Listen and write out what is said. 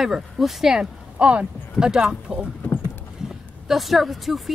Will stand on a dock pole. They'll start with 2 feet.